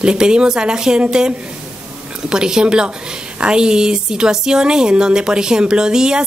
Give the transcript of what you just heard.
Les pedimos a la gente, por ejemplo, hay situaciones en donde, por ejemplo, días